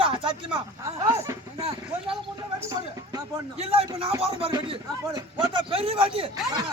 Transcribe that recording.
சத்தியமா. ஏய், உன்னால முடிஞ்சா வெட்டி போடு. நான் போடணும். இல்ல இப்ப நான் போடுறேன் பாரு வெட்டி. போடு. ஒருத்த பெரிய வெட்டி.